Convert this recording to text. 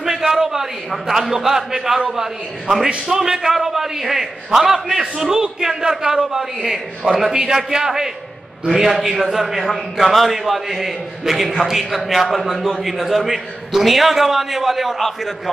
में कारोबारी, हम ताल्लुकात में कारोबारी, हम रिश्तों में कारोबारी हैं, हम अपने सुलूक के अंदर कारोबारी हैं। और नतीजा क्या है? दुनिया की नजर में हम कमाने वाले हैं, लेकिन हकीकत में अक्लमंदों की नजर में दुनिया गंवाने वाले और आखिरत।